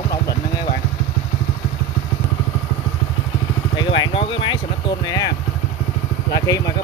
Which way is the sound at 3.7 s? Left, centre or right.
Centre.